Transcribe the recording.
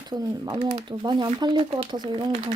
돈 아마도 많이 안 팔릴 것 같아서 이런 거.